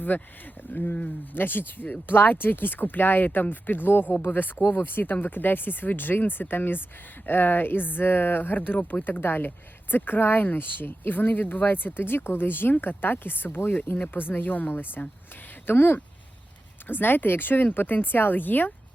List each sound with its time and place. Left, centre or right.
0.1 s speech: left
1.3 s speech: left